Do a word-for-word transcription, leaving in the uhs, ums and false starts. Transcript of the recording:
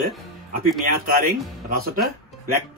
අපි මේ ආකාරයෙන් රසට බ්ලැක්.